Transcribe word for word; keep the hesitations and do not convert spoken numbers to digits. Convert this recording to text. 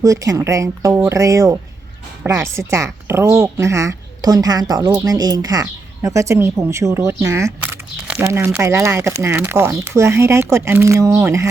พืชแข็งแรงโตเร็ว ปราศจากโรคนะคะ ทนทานต่อโรคนั่นเองค่ะ แล้วก็จะมีผงชูรสนะ เรานำไปละลายกับน้ำก่อนเพื่อให้ได้กรดอะมิโนนะคะ